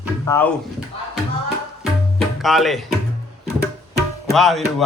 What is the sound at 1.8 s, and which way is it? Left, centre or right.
Tabla, centre.